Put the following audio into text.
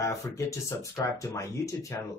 Forget to subscribe to my YouTube channel.